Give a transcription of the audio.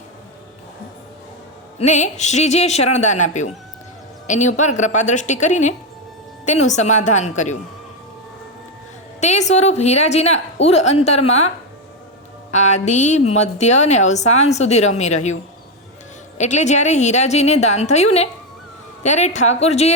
ને શ્રીજીએ શરણદાન આપ્યું. એની ઉપર કૃપાદ્રષ્ટિ કરીને તેનું સમાધાન કર્યું. તે સ્વરૂપ હીરાજીના ઉર અંતરમાં આદિ, મધ્ય અને અવસાન સુધી રમી રહ્યું. એટલે જ્યારે હીરાજીને દાન થયું ને, ત્યારે ઠાકોરજીએ